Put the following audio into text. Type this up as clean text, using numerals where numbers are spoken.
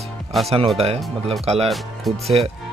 आसान होता है, मतलब कलर खुद से।